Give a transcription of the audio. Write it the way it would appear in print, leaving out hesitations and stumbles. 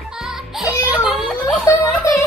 Ew.